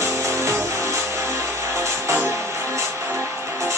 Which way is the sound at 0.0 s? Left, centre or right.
Right.